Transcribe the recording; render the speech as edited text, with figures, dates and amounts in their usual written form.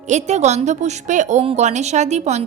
এতে গন্ধপুষ্পে ওং গণেশাদি।